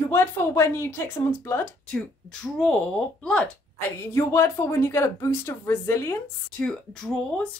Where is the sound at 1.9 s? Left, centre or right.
Centre.